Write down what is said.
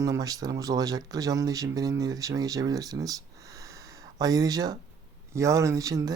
Maçlarımız olacaktır. Canlı için benimle iletişime geçebilirsiniz. Ayrıca yarın için de